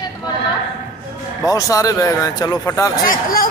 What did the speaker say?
बहुत सारे बैग हैं, चलो फटाक से।